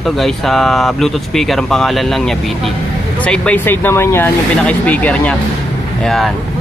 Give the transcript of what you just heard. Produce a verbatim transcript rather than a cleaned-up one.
Ito guys, sa Bluetooth speaker, ang pangalan lang niya B T. Side by side naman yan, yung pinaka-speaker niya. Ayan.